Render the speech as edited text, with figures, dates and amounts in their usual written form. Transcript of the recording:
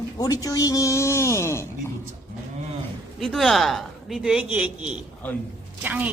우리 쭈잉이. 리도야, 리도 애기 애기. 아유. 짱.